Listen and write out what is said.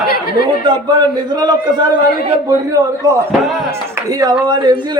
నువ్వు దబ్బ నిద్రలో ఒక్కసారి వాడికి బొర్రి అనుకో, నీ అవ్వవాడి ఎంజీలు.